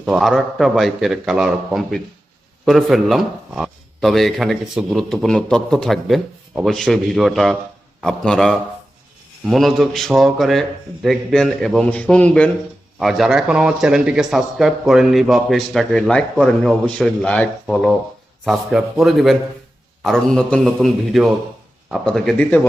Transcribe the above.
তো আরও একটা বাইকের কালার কমপ্লিট করে ফেললাম। তবে এখানে কিছু গুরুত্বপূর্ণ তথ্য থাকবে, অবশ্যই ভিডিওটা আপনারা মনোযোগ সহকারে দেখবেন এবং শুনবেন। আর যারা এখন আমার চ্যানেলটিকে সাবস্ক্রাইব করেননি বা পেজটাকে লাইক করেননি, অবশ্যই like, follow, subscribe করে দিবেন। আরও নতুন নতুন ভিডিও আপনাদেরকে দিতে।